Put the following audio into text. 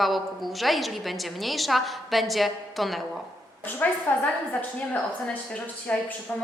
Ku górze, jeżeli będzie mniejsza, będzie tonęło. Proszę Państwa, zanim zaczniemy ocenę świeżości jaj przy pomocy